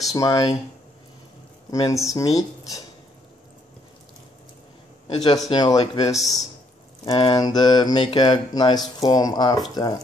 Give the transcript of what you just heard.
My mincemeat. It's just, you know, like this, and make a nice form after.